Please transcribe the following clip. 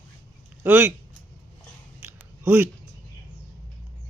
ઓય ઓય.